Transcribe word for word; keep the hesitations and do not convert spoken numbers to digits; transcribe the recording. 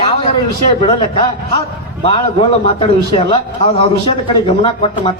ಯಾವ್ದಾರ ವಿಷಯ ಬಿಡೋಲೆಕ್ಕ. ಹೌದ್. ಬಹಳ ಗೋಳ ಮಾತಾಡೋ ವಿಷಯ ಅಲ್ಲ. ಹೌದ್ ಹೌದು. ವಿಷಯದ ಕಡೆ ಗಮನ ಕೊಟ್ಟು ಮಾತಾಡ.